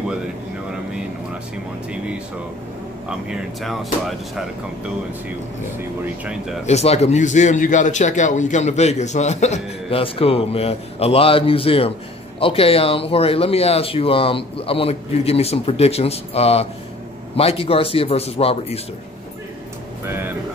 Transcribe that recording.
With it, you know what I mean? When I see him on TV, so I'm here in town, so I just had to come through and see where he trains at. It's like a museum you got to check out when you come to Vegas, huh? Yeah, that's cool, man. A live museum. Okay, Jorge, let me ask you, I want you to give me some predictions. Mikey Garcia versus Robert Easter. Man,